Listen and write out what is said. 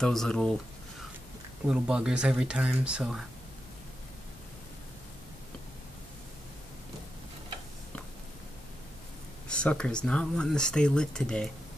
Those little buggers every time, so. Sucker's not wanting to stay lit today.